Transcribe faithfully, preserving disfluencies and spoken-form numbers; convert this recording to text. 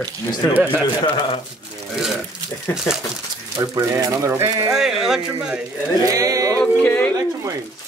Yeah. Ahí pues. Yeah, another Hey, Electrumite. Hey, okay. Electrumite.